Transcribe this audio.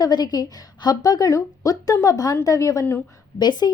ಅವರಿಗೆ ಹಬ್ಬಗಳು ಉತ್ತಮ ಬಾಂಧವ್ಯವನ್ನು.